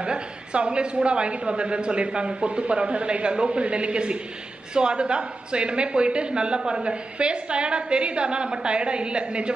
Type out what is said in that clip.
So அவங்களே சூடாக வாங்கிட்டு வந்துடுறேன்னு சொல்லியிருக்காங்க. கொத்து parotta like local delicacy. So அதுதான். ஸோ இனிமே போயிட்டு நல்லா பாருங்கள். ஃபேஸ் டயர்டாக தெரியுதானா? நம்ம டயர்டாக இல்லை. நிஜமாக.